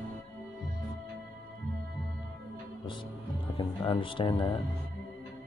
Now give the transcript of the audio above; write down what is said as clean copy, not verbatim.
I can understand that.